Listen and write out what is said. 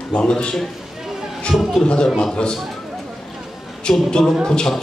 বাংলাদেশে 70,000 মাদ্রাসা, 14 লক্ষ ছাত্র।